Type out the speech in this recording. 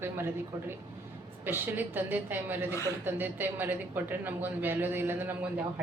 ಮರ್ಯಾದೆ ಕೊಡ್ರಿ. ಸ್ಪೆಷಲಿ ತಂದೆ ತಾಯಿ ಮರ್ಯಾದೆ ಕೊಡ್ರಿ. ತಂದೆ ತಾಯಿ ಮರ್ಯಾದೆ ಕೊಟ್ಟರೆ ನಮ್ಗೊಂದು ವ್ಯಾಲ್ಯೂ ಅದ, ಇಲ್ಲಾಂದ್ರೆ ನಮ್ಗೊಂದು ಯಾವ.